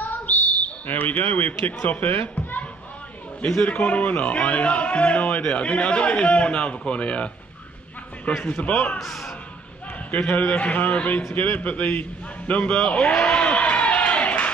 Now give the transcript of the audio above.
There we go, we've kicked off here. Is it a corner or not? I have no idea. I think it is more now of a corner, yeah. Cross into the box. Good header there from Harrowby to get it, but the number... Oh!